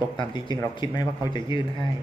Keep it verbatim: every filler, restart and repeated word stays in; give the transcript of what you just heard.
ตกต่ำจริงๆเราคิดไหมว่าเขาจะยื่นให้